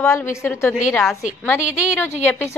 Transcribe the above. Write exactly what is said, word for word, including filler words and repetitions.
సవాల్ విసురుతుంది రాశి. మరి ఇది ఈరోజు ఎపిసోడ్.